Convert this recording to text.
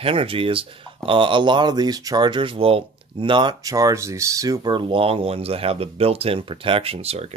Tenergy is a lot of these chargers will not charge these super long ones that have the built-in protection circuit.